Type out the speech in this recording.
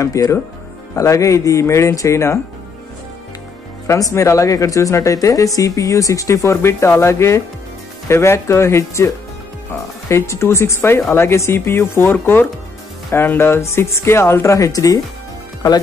Ampere. అలాగే ఇది made in China. Friends, మీరు అలాగే ఇక్కడ చూసినట్టయితే CPU 64 bit, అలాగే హెవాక్ H265, అలాగే CPU 4 core and 6K ultra HD. అలాగే.